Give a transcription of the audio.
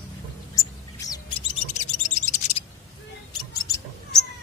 (no speech)